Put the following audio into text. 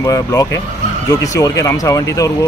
Block है जो किसी और के नाम से आवंटित है और वो।